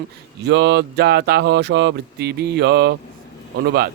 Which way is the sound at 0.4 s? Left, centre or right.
Right.